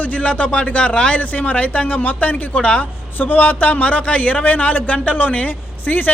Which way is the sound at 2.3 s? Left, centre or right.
Left.